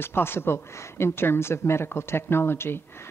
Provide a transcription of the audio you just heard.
Possible in terms of medical technology.